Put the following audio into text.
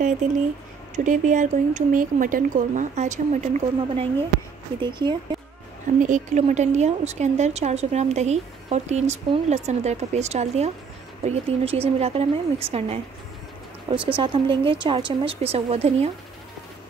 Delhi. Today we are going to make mutton korma. आज हम mutton korma बनाएंगे। ये देखिए, हमने 1 किलो मटन लिया, उसके अंदर 400 ग्राम दही और 3 स्पून लहसुन अदरक का पेस्ट डाल दिया और ये तीनों चीज़ें मिलाकर हमें मिक्स करना है। और उसके साथ हम लेंगे 4 चम्मच पिसा हुआ धनिया।